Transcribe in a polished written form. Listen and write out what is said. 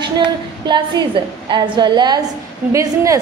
Classes as well as business.